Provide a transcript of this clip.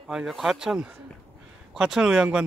아, 이제 과천 의양관.